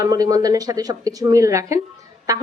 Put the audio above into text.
জন্ম নিবন্ধনের সাথে সবকিছু মিল রাখেন।